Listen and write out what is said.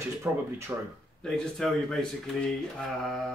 Which is probably true. They just tell you basically.